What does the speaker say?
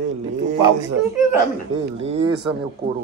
Beleza. Tu faz o que tu quiser, menino. Beleza, meu coroa.